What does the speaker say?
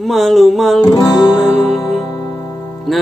Malu-malu.